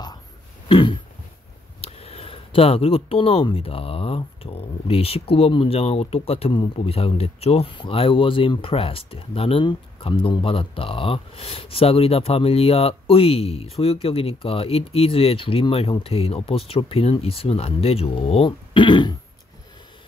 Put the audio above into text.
자, 그리고 또 나옵니다. 우리 19번 문장하고 똑같은 문법이 사용됐죠. I was impressed. 나는 감동받았다. 사그라다 파밀리아의 소유격이니까 it is의 줄임말 형태인 apostrophe는 있으면 안 되죠.